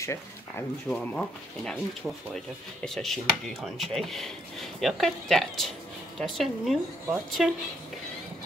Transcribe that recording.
I drama and I'm for It's a Shinji Hanche. Look at that. That's a new button.